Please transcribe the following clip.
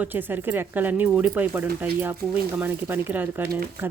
వచ్చేసరికి రెక్కలన్నీ ఊడిపోయి పడి ఉంటాయి. ఆ పువ్వు ఇంకా మనకి పనికిరాదు కానీ.